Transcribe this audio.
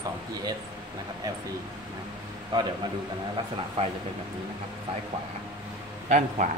2 GS นะครับ LC นะก็เดี๋ยวมาดูกันนะลักษณะไฟจะเป็นแบบนี้นะครับ ซ้ายขวา ด้านขวา